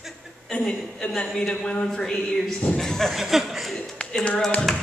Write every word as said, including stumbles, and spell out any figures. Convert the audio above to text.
And, it, and that meetup went on for eight years in a row.